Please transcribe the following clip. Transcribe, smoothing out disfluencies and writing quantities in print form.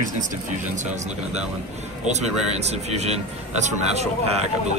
Here's Instant Fusion, so I was looking at that one. Ultimate Rare Instant Fusion. That's from Astral Pack, I believe.